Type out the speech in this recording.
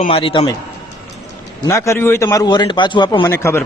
મારી તમે ના કરવી હોય તો મારું વોરંટ પાછું આપો, મને ખબર.